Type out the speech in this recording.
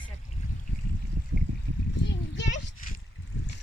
30.